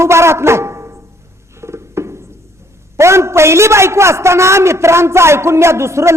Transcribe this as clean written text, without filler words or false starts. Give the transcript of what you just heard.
उभा राहत नाही. पण पहिली बायको असताना मित्रांचं ऐकून मी दुसरं.